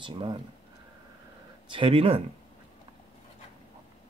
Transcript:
지만 제비는.